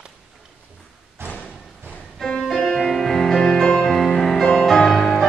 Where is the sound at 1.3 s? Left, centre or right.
Left.